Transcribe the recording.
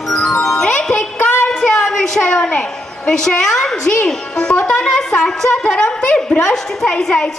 રે ધિક્કાર છે આ વિષયોને. વિષયાન જીવ પોતાના સાચા ધર્મથી ભ્રષ્ટ થઈ જાય.